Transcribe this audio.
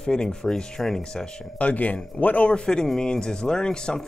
Fitting for each training session. Again, what overfitting means is learning something